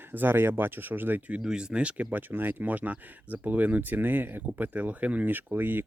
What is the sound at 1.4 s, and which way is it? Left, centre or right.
Speech, centre.